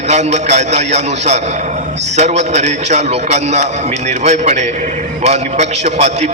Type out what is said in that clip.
संविधान व कायदा यानुसार सर्व तऱ्हेच्या लोकांना मी निर्भयपणे व निपक्षपाती.